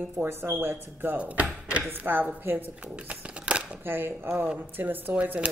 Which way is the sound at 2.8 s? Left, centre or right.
Right.